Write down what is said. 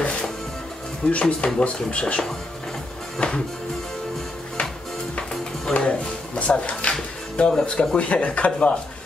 Już mi z tym woskiem przeszło. Ojej, masakra. Dobra, wskakuję K2.